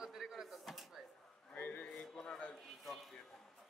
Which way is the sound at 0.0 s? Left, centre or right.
Centre.